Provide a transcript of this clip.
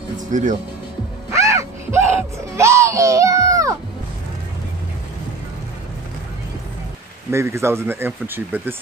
It's video. It's video! Maybe because I was in the infantry, but this